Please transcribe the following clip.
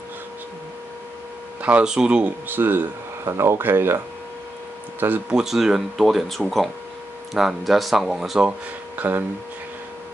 它的速度是很 OK 的，但是不支援多点触控。那你在上网的时候，可能。